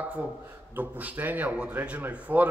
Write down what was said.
Takvog dopuštenja u određenoj formi.